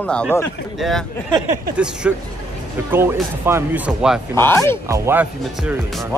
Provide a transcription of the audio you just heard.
Now, look. Yeah. This trip, the goal is to find Moose a wife, you know what I'm saying? A wifey material, you know?